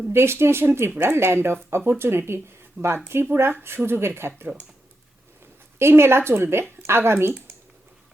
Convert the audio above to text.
Destination Tripura land of opportunity বা ত্রিপুরা সুযোগের ক্ষেত্র। এই মেলা চলবে আগামী।